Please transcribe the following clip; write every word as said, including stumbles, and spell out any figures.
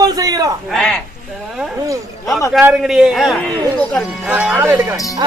செய்கிறோம். உட்காருங்கடி. நீங்க உட்காருங்க. நான் ஆளை எடுக்கிறேன்.